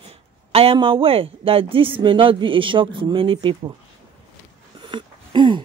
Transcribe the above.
I am aware that this may not be a shock to many people.